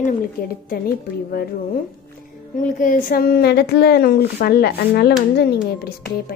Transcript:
நம்மளுக்கு எடுத்தோன்னே இப்படி வரும். உங்களுக்கு சம் இடத்துல நான் உங்களுக்கு பண்ணல, அதனால வந்து நீங்கள் இப்படி ஸ்ப்ரே பண்ணி.